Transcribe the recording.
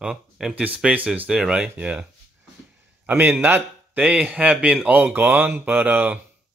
Empty spaces there, right? Yeah. I mean, not they have been all gone, but.